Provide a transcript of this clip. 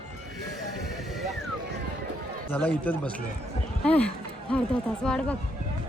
झाला, इथेच बसले. अर्धा तास वाट बघ.